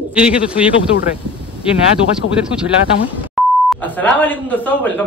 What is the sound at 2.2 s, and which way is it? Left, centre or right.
Speech, left.